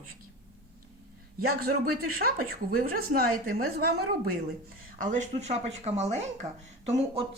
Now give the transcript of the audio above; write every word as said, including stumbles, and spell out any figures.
Як зробити шапочку, ви вже знаєте, ми з вами робили. Але ж тут шапочка маленька, тому от.